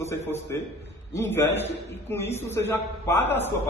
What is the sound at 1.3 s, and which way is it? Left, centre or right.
A man's voice, centre.